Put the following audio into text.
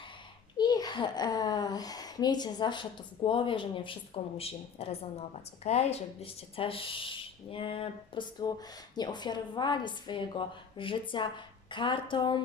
I miejcie zawsze to w głowie, że nie wszystko musi rezonować, ok? Żebyście też po prostu nie ofiarowali swojego życia kartom.